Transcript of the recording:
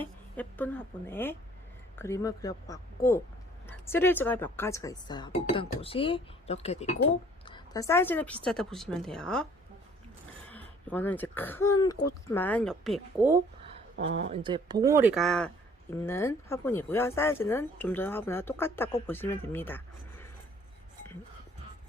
예쁜 화분에 그림을 그려보았고 시리즈가 몇 가지가 있어요. 목단꽃이 이렇게 되고, 자, 사이즈는 비슷하다 보시면 돼요. 이거는 이제 큰 꽃만 옆에 있고 이제 봉오리가 있는 화분이고요. 사이즈는 좀 전 화분과 똑같다고 보시면 됩니다.